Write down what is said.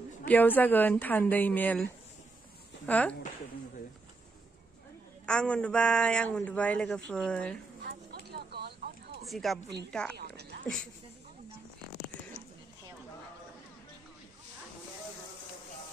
बेयाव जागोन थान्दै मेल। हो, आं उन्दुबाय, आं उन्दुबाय लोगोफोर। जिगाब बुन्था।